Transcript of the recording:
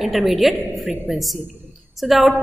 intermediate frequency. So the